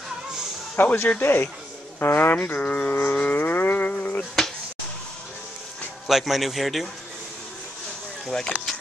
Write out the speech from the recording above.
How was your day? I'm good. Like my new hairdo? You like it?